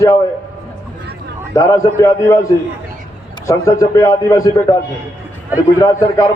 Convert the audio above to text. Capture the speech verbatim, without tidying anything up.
આવે, ધારાસભ્ય આદિવાસી, સંસદ સભ્ય આદિવાસી બેઠા છે અને ગુજરાત સરકાર.